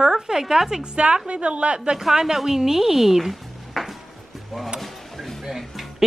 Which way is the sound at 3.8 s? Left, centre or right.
Centre.